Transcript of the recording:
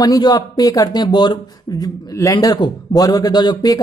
Money जो आप पे करते हैं लेंडर को, बोरोवर के द्वारा जो पे।